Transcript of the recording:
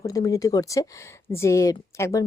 মিনতি করছে যে একবার।